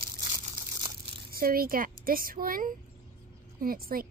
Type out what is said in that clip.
So we got this one, and it's like